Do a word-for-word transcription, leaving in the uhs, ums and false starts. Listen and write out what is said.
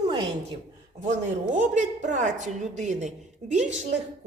Вони роблять працю людини більш легкою.